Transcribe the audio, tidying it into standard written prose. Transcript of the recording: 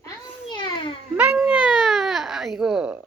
빵야. 빵야! 이거.